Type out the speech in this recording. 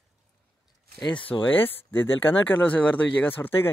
Eso es, desde el canal Carlos Eduardo Villegas Ortega.